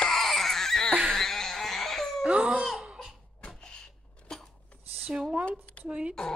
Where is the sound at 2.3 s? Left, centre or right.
Right.